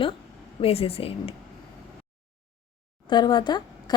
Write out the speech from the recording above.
వేసేసేయండి. తర్వాత.